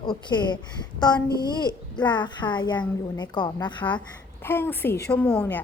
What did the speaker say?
โอเค ตอนนี้ราคายังอยู่ในกรอบนะคะ แท่ง 4 ชั่วโมงเนี่ย